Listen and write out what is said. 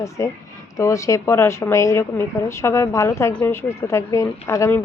আছে, তো সে পড়ার সময় এরকমই করে। সবাই ভালো থাকবেন, সুস্থ থাকবেন। আগামী।